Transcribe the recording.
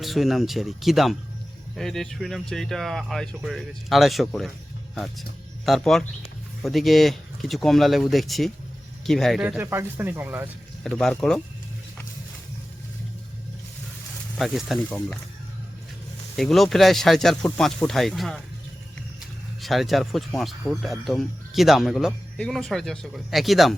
Surinam cherry কি দাম? এই রেড সুরিনাম চেরিটা 250 করে রেখেছি। 250 করে। আচ্ছা, তারপর ওদিকে কিছু কমলা লেবু দেখছি, কি ভ্যারাইটি এটা? এটা হচ্ছে পাকিস্তানি কমলা আছে। একটু বার করো। পাকিস্তানি কমলা, এগুলোও প্রায় 4.5 foot 5 foot height. হ্যাঁ। 4.5 ফুট 5 ফুট একদম। কি দাম এগুলো? এগুলো 450 করে। একই দাম?